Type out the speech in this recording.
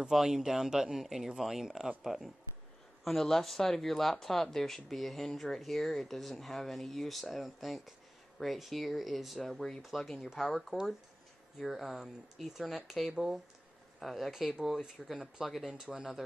Volume down button and your volume up button. On the left side of your laptop, there should be a hinge right here. It doesn't have any use, I don't think. Right here is where you plug in your power cord, your Ethernet cable, a cable if you're going to plug it into another.